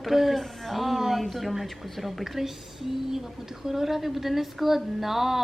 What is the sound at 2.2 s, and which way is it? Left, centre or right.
Speech, centre.